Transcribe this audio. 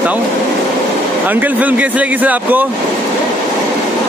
हूँ। Uncle film कैसी लगी सर आपको?